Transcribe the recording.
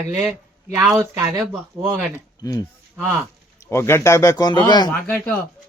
ಆಗ್ಲಿ ಯಾವತ್ಕಾದ್ರೆ ಹೋಗೋಣ. ಒಗ್ಗಟ್ಟಾಗ್ಬೇಕು ಅಂದ್ರೆ. ಒಗ್ಗಟ್ಟು.